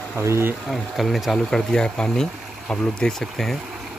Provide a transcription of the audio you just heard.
अभी अंकल ने चालू कर दिया है पानी, आप लोग देख सकते हैं।